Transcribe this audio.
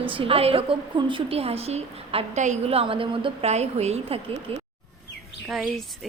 আর এরকম খুনসুটি হাসি আড্ডা এগুলো আমাদের মধ্যে প্রায় হয়েই থাকে। গাইস,